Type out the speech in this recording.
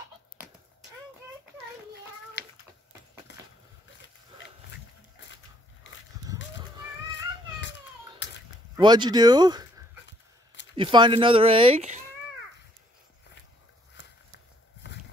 What'd you do? You find another egg?